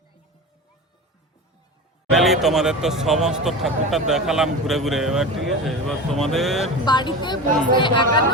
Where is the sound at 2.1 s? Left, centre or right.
Centre.